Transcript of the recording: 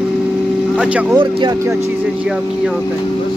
अच्छा, और क्या क्या चीज़ें जी आपकी यहाँ पे?